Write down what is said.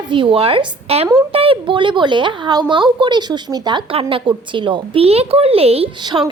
Viewers, এমনটাই বলে বলে হাউমাউ করে সুস্মিতা কান্না করছিল। বিয়ে করলেই।